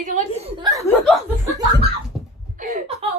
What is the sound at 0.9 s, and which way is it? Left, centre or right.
Speech, centre.